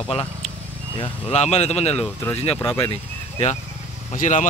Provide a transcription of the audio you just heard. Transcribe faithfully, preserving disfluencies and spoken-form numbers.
Apalah ya, lama nih teman ya lo. Durasinya berapa ini ya? Masih lama.